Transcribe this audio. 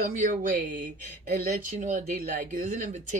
Come your way and let you know that they like you. There's an invitation.